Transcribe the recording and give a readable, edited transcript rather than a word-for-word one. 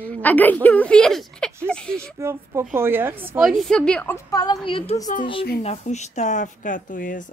Aga, nie uwierzy. Wszyscy śpią w pokojach swoich. Oni sobie odpalą YouTube. Jesteśmy na huśtawka, tu jest.